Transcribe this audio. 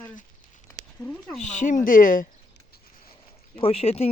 Kurumuş ama. Şimdi poşetin.